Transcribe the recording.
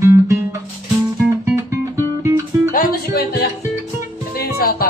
Kaya ito si kwenta ya. Ito yung sa.